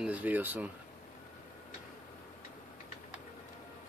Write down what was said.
This video soon.